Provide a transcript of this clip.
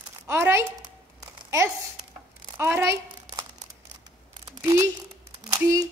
R I F R I B B.